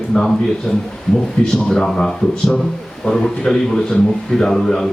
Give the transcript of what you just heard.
নাম দিয়েছেন মুক্তি সংগ্রাম নাট্যোৎসব। পরবর্তীকালেই বলেছেন মুক্তির আলোয় আলো।